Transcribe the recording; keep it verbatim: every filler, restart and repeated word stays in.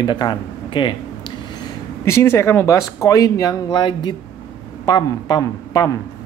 Diagendakan. Oke. Di sini saya akan membahas koin yang lagi pam pam pam.